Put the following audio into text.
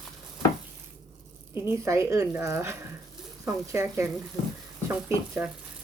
ที่นี่ไซเอิญช่องแช่แข็ง ช่องฟิตจ้ะ